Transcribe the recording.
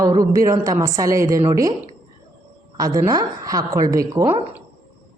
ರುಬ್ಬಿರೋಂಥ ಮಸಾಲೆ ಇದೆ ನೋಡಿ, ಅದನ್ನು ಹಾಕ್ಕೊಳ್ಬೇಕು.